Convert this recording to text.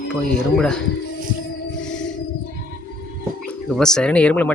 போய் எறும்புடா. ரொம்ப சரியான எறும்புல.